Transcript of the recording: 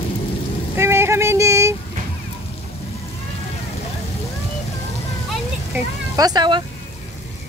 Kun je meegaan, Mindy? Oké, vasthouden.